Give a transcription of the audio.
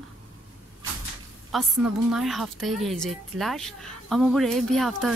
Aslında bunlar haftaya gelecektiler. Ama buraya bir hafta